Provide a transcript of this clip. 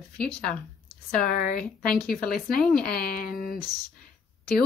future. So thank you for listening, and deal.